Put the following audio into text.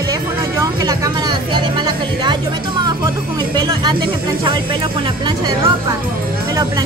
Teléfono, yo aunque la cámara sea de mala calidad, yo me tomaba fotos con el pelo. Antes me planchaba el pelo con la plancha de ropa. Me lo planchaba.